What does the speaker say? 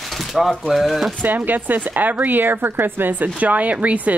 Chocolate. Sam gets this every year for Christmas, a giant Reese's.